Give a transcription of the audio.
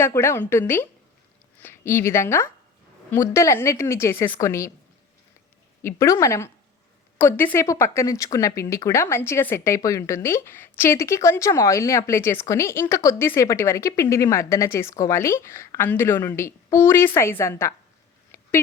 కూడా ఉంటుంది. ఈ విధంగా ముద్దలన్నిటినీ చేసేసుకొని ఇప్పుడు మనం కొద్దిసేపు పక్కనుంచుకున్న పిండి కూడా మంచిగా సెట్ అయిపోయి ఉంటుంది. చేతికి కొంచెం ఆయిల్ని అప్లై చేసుకొని ఇంకా కొద్దిసేపటి వరకు పిండిని మర్దన చేసుకోవాలి. అందులో నుండి పూరీ సైజ్ అంతా.